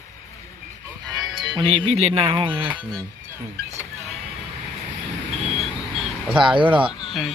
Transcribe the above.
วันนี้พี่เล่นหน้าห้องนะ อืม ถ่ายอยู่เนาะ เออ